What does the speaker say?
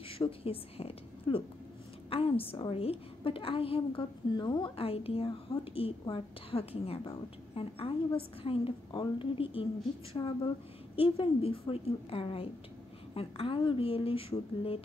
Shook his head. "Look, I am sorry, but I have got no idea what you are talking about, and I was kind of already in big trouble even before you arrived, and I really should let